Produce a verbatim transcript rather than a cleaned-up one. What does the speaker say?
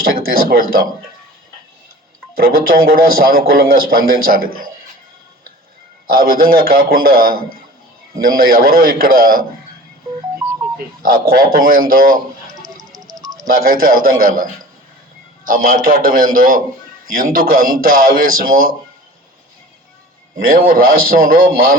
దృష్టికి తీసుకువెళ్తాం. ప్రభుత్వం కూడా సానుకూలంగా స్పందించాలి. ఆ విధంగా కాకుండా నిన్న ఎవరో ఇక్కడ ఆ కోపం ఏందో నాకైతే అర్థం కాల, ఆ మాట్లాడడం ఏందో, ఎందుకు అంత ఆవేశమో. మేము రాష్ట్రంలో మానవ.